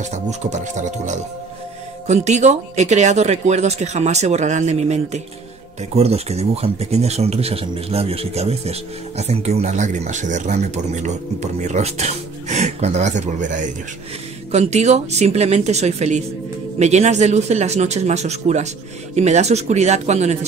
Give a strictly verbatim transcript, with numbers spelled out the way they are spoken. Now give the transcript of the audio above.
Hasta busco para estar a tu lado. Contigo he creado recuerdos que jamás se borrarán de mi mente. Recuerdos que dibujan pequeñas sonrisas en mis labios y que a veces hacen que una lágrima se derrame por mi, por mi rostro cuando me haces volver a ellos. Contigo simplemente soy feliz. Me llenas de luz en las noches más oscuras y me das oscuridad cuando necesito.